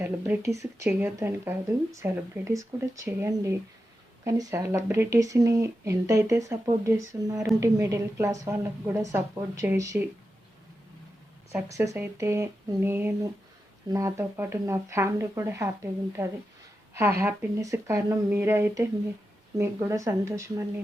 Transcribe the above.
సెలబ్రిటీస్కి చేయొద్దని కాదు, సెలబ్రిటీస్ కూడా చేయండి. కానీ సెలబ్రిటీస్ని ఎంతైతే సపోర్ట్ చేస్తున్నారంటే మిడిల్ క్లాస్ వాళ్ళకు కూడా సపోర్ట్ చేసి సక్సెస్ అయితే నేను, నాతో పాటు నా ఫ్యామిలీ కూడా హ్యాపీగా ఉంటుంది. ఆ హ్యాపీనెస్ కారణం మీరే అయితే మీకు కూడా సంతోషం అని.